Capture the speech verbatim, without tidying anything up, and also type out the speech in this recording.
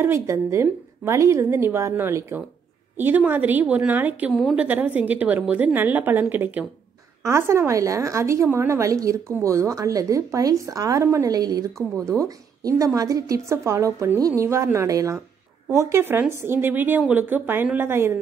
உணர்வை தந்து வலியிலிருந்து நிவாரணம் அளிக்கும். இது மாதிரி ஒரு நாளைக்கு மூன்று தடவை செஞ்சுட்டு வரும்போது நல்ல பலன் கிடைக்கும். ஆசன வாயில அதிகமான வலி இருக்கும்போதோ அல்லது பைல்ஸ் ஆரம்ப நிலையில் இருக்கும்போதோ இந்த மாதிரி டிப்ஸை ஃபாலோ பண்ணி நிவாரணம் அடையலாம். ஓகே ஃப்ரெண்ட்ஸ், இந்த வீடியோ உங்களுக்கு பயனுள்ளதாக இருந்தால்.